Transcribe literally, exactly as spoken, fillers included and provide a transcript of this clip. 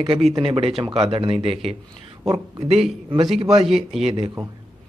कभी इतने बड़े चमगादड़ नहीं देखे। और दे मज़े की बात ये ये देखो।